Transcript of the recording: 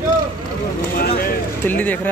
तिल्ली देख रहे हैं।